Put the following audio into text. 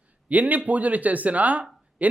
ఎన్ని పూజలు చేసినా,